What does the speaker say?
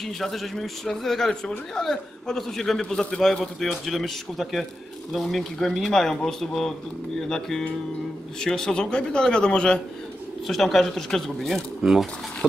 10 razy żeśmy już 3 razy zegary przełożyli, ale po prostu się gołębie pozatywały, bo tutaj oddzielimy szyszków takie znowu miękkie gołębi nie mają po prostu, bo jednak się schodzą gołębie, no ale wiadomo, że coś tam każdy troszkę zgubi, nie? No.